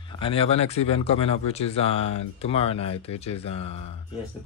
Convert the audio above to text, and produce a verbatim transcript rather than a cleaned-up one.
And you have a next event coming up, which is on tomorrow night, which is uh Yes, the